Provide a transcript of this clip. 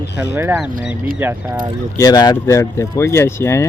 વળ્યા ને બીજા સા જો કેરા અડધે અડધે પોગ્યા છે અહીંયા.